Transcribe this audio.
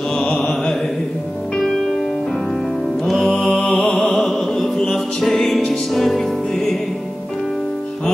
Love, love changes everything.